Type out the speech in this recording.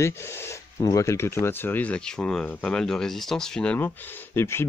On voit quelques tomates cerises là qui font pas mal de résistance finalement. Et puis